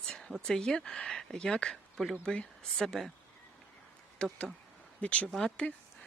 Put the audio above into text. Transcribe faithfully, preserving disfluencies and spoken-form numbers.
Оце є як полюби себе. Тобто відчувати.